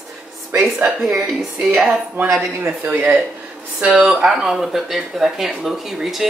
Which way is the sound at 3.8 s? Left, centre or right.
Centre.